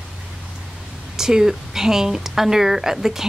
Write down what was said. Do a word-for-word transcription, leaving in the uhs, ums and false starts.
to paint under the